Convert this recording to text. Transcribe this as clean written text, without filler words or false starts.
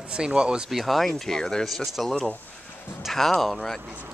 Seen what was behind here. There's just a little town right.